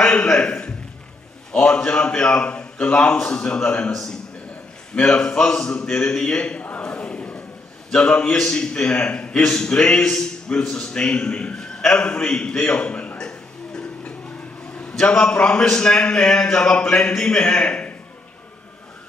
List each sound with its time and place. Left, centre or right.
0.0 s a sound: centre
1.5 s a man's voice: centre
3.9 s a man's voice: centre
5.0 s a man's voice: centre
13.2 s a sound: centre
14.8 s a man's voice: left